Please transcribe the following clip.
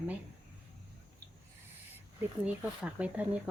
ไหม คลิปนี้ก็ฝากไว้เท่านี้ก่อน